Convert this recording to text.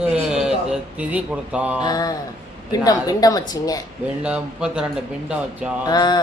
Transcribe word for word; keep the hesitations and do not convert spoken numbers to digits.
திதி கொடுத்தோம். ஆ, பிண்டம் பிண்டம் வச்சிங்க. பிண்டம் முப்பத்தி ரெண்டு பிண்டம் வச்சோம். ஆ.